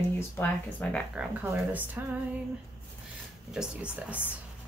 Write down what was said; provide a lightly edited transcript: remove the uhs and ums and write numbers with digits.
I'm gonna use black as my background color this time. I just use this.